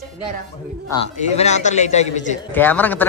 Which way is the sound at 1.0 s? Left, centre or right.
Left.